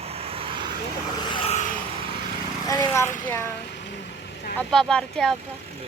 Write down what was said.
അതെ, പറിച്ചാ അപ്പ, പറിച്ചാ അപ്പ.